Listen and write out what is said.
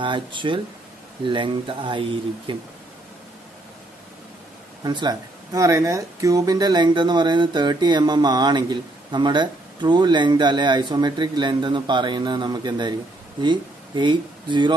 Actual length ആയിരിക്കും. മനസ്സിലായോ? എന്ന് പറയുന്നത് ക്യൂബിന്റെ ലെങ്ത് എന്ന് പറയുന്നത് 30 mm ആണെങ്കിൽ നമ്മുടെ ട്രൂ ലെങ്ത് അല്ലെ ഐസോമെട്രിക് ലെങ്ത് എന്ന് പറയുന്നത് നമുക്ക് എന്തായിരിക്കും? ഈ 80.